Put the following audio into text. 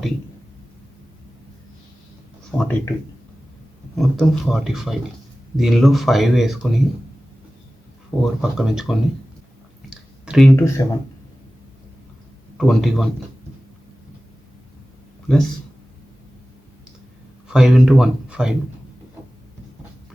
42, మొత్తం 45. దీనిలో 5 వేసుకుని 4 పక్కన ఉంచుకొని 3 into 7 21 plus 5 into 1 5.